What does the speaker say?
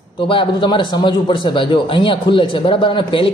તો ભાઈ, આ બધું તમારે સમજવું પડશે ભાઈ. જો અહીંયા ખુલ્લે છે, બરાબર, અને પહેલી